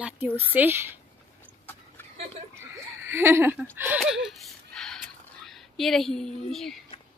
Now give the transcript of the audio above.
लाती हूँ उससे। ये रही।